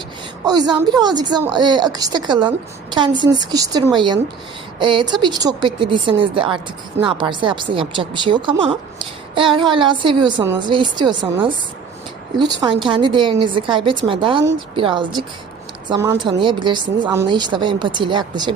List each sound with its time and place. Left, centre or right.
0.4 s a woman's voice: centre